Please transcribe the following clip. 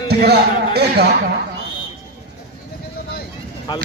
टिकरा ए का।